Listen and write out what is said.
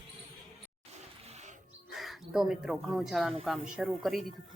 તો મિત્રો, ઘઉં ચાળવાનું કામ શરૂ કરી દીધું.